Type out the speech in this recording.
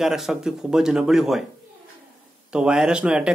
શક્તિ ખૂબ જ નબળી હોય તો વાયરસનો એટેક.